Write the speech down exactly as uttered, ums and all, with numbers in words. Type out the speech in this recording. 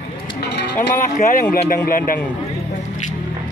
Kan malah gayeng belandang-belandang.